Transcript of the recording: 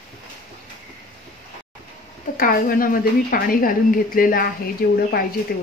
तर काळवणामध्ये मी पाणी घालून घेतलेलं आहे, जेवढं पाहिजे तेवढं.